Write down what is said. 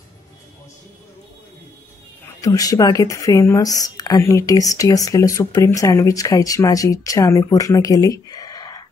तुळशीबागेत famous आणि tasty असलेलं supreme sandwich खायची माझी इच्छा आम्ही पूर्ण केली.